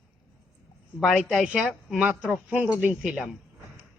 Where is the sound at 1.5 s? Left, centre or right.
Centre.